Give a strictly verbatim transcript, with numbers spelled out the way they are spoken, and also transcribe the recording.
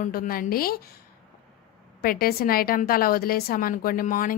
ఉంటుందండి. పెట్టేసి నైట్ అంతా అలా వదిలేసామనుకోండి, మార్నింగ్.